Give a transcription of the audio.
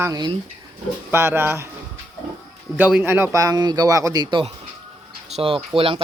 Hangin para gawing ano pang gawa ko dito. So kulang.